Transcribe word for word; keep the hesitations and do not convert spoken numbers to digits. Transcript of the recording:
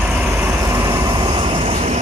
(no speech)